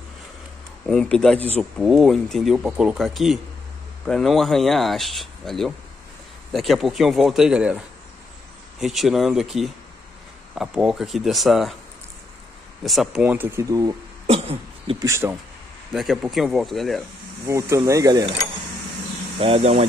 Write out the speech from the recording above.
Um pedaço de isopor, entendeu? Para colocar aqui, para não arranhar a haste, valeu? Daqui a pouquinho eu volto aí, galera. Retirando aqui a porca aqui dessa ponta aqui do pistão. Daqui a pouquinho eu volto, galera. Voltando aí, galera. Para dar uma